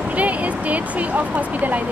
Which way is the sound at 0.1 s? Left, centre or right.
Right.